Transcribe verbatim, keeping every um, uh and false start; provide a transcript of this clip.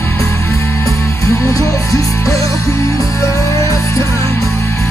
Because this will be the last time.